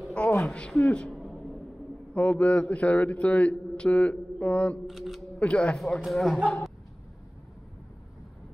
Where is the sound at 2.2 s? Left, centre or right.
Centre.